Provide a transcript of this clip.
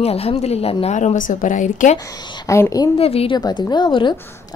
அல்ஹம்துலில்லாஹ், நான் ரொம்ப சூப்பராக இருக்கேன். அண்ட் இந்த வீடியோ பார்த்தீங்கன்னா ஒரு